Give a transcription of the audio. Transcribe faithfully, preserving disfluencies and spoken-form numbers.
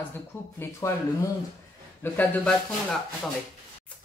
As de coupe, l'étoile, le monde, le quatre de bâton, là. Attendez.